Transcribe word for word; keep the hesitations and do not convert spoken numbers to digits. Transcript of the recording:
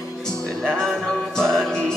Wala nang pag